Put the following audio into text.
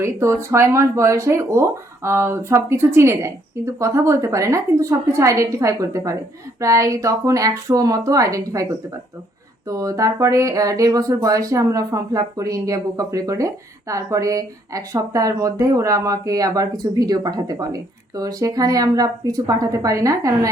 তো 6 মাস বয়সেই ও সব কিছু চিনে যায়, কিন্তু কথা বলতে পারে না, কিন্তু সব কিছু আইডেন্টিফাই করতে পারে। প্রায় তখন 100 মতো আইডেন্টিফাই করতে পারতো। তো তারপরে 1.5 বছর বয়সে আমরা form fill up করি India book of রেকর্ডে। তারপরে এক সপ্তাহের মধ্যে ওরা আমাকে আবার কিছু ভিডিও পাঠাতে বলে। তো সেখানে আমরা কিছু পাঠাতে পারি না, কেননা।